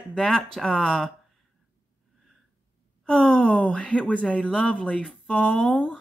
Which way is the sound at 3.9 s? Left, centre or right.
Left.